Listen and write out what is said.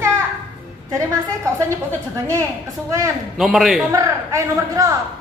Cak. Jadi masih gak usah nyebut jenenge, kesuwen. Nomere. Nomor piro?